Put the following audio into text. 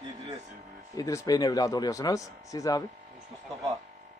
İdris. İdris Bey'in evladı oluyorsunuz. Siz abi? Mustafa.